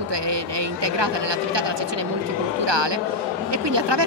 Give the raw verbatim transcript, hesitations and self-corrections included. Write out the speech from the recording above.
È, è integrata nell'attività della sezione multiculturale e quindi attraverso